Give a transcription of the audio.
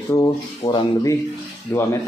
Itu kurang lebih 2 meter.